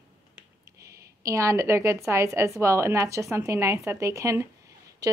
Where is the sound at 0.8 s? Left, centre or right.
Right.